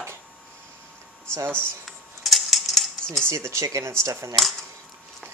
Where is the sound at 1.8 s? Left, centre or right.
Centre.